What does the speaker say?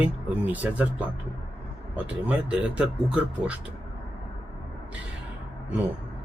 В місяць зарплату отримує директор Укрпошти. Ну,